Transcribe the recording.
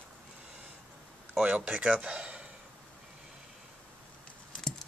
Oil pickup.